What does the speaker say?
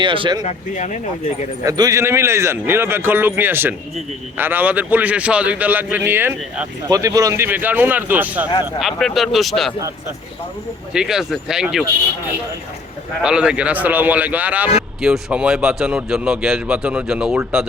আসেন, দুইজনে মিলাই যান, নিরপেক্ষ লোক নিয়ে আসেন। আর আমাদের পুলিশের সহযোগিতা লাগলে নিয়েন, ক্ষতিপূরণ দিবে, কারণ ওনার দোষ, আপনার তো আর দোষ না। ঠিক আছে, thank you, ভালো থাকেন, আসসালামু আলাইকুম। আর আপনি কেউ সময় বাঁচানোর জন্য, গ্যাস বাঁচানোর জন্য উল্টা।